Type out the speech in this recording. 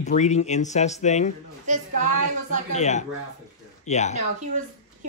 Breeding incest thing. This guy was like a... Yeah. Graphic here. Yeah. No, he was.